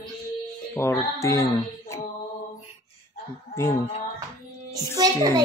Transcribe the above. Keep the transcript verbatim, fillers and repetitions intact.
fourteen, fifteen, sixteen.